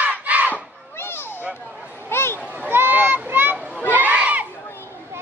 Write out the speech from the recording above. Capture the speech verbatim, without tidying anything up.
Hei, gebrak.